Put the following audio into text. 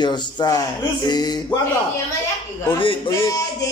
Your style. Eh. Ovie, ovie.